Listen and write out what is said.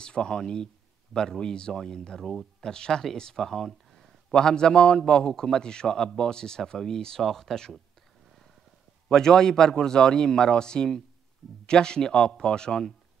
اصفهانی بر روی زاینده رود در شهر اصفهان و همزمان با حکومت شاه عباس صفوی ساخته شد و جای برگزاری مراسم جشن آبپاشان.